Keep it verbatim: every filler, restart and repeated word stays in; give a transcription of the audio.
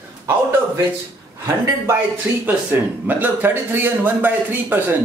Out of which hundred by three percent, मतलब thirty-three and one by three percent.